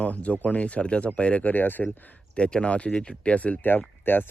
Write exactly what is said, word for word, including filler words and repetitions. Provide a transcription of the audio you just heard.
जो कोणी सर्जाचा पैरेकरी असेल त्याच्या नावाची जी चिठ्ठी असेल त्या त्याच.